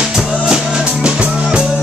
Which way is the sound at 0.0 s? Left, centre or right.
Centre.